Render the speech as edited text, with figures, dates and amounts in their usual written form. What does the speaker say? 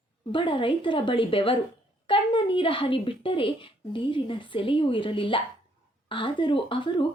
ಬಡ ರೈತರ ಬಳಿ ಬೆವರು, ಕಣ್ಣ ನೀರ ಹನಿ ಬಿಟ್ಟರೆ ನೀರಿನ ಸೆಲೆಯೂ ಇರಲಿಲ್ಲ. ಆದರೂ ಅವರು.